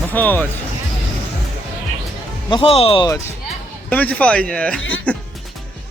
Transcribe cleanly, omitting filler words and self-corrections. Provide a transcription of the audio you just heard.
No chodź. No chodź. To będzie fajnie.